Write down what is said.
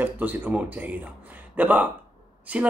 ال dossier الأمم المتحدة. دابا c'est.